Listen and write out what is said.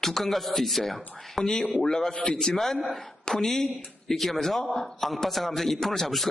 두 칸 갈 수도 있어요. 폰이 올라갈 수도 있지만 폰이 이렇게 하면서 앙파상 하면서 이 폰을 잡을 수가.